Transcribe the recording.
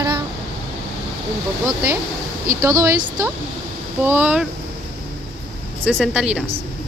Un popote. Y todo esto por 60 liras.